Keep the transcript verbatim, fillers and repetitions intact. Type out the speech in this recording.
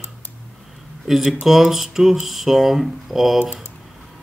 Is equals to sum of.